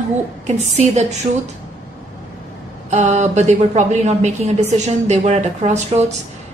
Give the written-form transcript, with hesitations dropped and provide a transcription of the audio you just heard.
Who can see the truth, but they were probably not making a decision. They were at a crossroads.